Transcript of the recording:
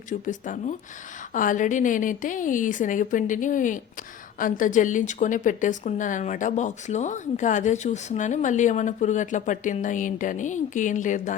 చూపిస్తాను. ఆల్రెడీ నేనైతే ఈ శనగపిండిని అంత జల్లించుకొని పెట్టేసుకున్నాను అనమాట బాక్స్లో. ఇంకా అదే చూస్తున్నాను, మళ్ళీ ఏమైనా పురుగు అట్లా పట్టిందా ఏంటి అని. ఇంకేం లేదు.